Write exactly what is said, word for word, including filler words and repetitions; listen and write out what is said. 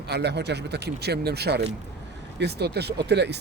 ale chociażby takim ciemnym szarym. Jest to też o tyle istotne,